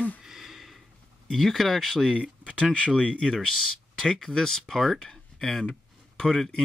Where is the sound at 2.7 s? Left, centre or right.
Left.